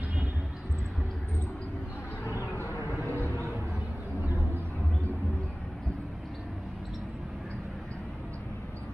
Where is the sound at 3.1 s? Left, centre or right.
Left.